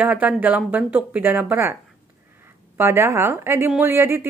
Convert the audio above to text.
Kejahatan dalam bentuk pidana berat. Padahal Edi Mulyadi.